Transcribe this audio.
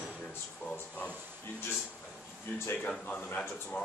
Here in Sioux Falls. Your take on the matchup tomorrow.